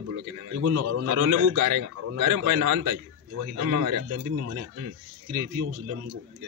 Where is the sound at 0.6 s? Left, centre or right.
Right.